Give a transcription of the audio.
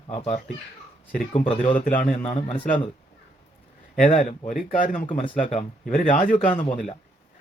ആ പാർട്ടി ശരിക്കും പ്രതിരോധത്തിലാണ് എന്നാണ് മനസ്സിലാകുന്നത്. ഏതായാലും ഒരു കാര്യം നമുക്ക് മനസ്സിലാക്കാം, ഇവർ രാജിവെക്കാനൊന്നും പോകുന്നില്ല.